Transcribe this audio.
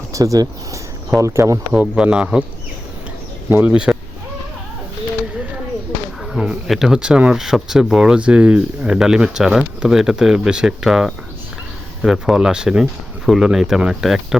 হচ্ছে যে ফল কেমন হোক বা না হোক, মূল বিষয়। এটা হচ্ছে আমার সবচেয়ে বড় যে ডালিমের চারা, তবে এটাতে বেশি একটা এবার ফল আসেনি, ফুলও নেই তেমন একটা। একটা।